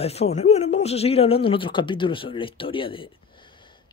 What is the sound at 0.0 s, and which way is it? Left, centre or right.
Speech, left.